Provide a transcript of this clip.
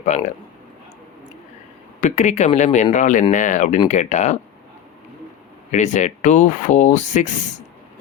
கேட்பாங்க. பிக்ரிக் அமிலம் என்றால் என்ன அப்படின்னு கேட்டால், it is a 2,4,6.